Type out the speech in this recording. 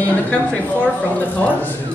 In a country far from Nepal.